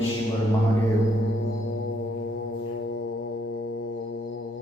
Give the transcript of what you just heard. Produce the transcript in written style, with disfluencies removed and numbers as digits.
Mahadev.